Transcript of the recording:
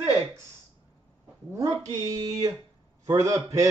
6 rookie for the